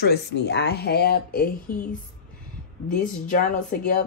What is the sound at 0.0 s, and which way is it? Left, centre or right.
Speech, left.